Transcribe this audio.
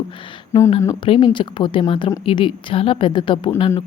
నువ్వు నన్ను ప్రేమించకపోతే మాత్రం ఇది చాలా పెద్ద తప్పు. నన్ను.